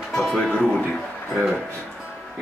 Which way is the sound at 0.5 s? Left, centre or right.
Left.